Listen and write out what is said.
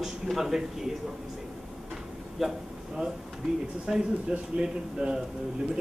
To 100K is what we say. Yeah. The exercise is just related, limited.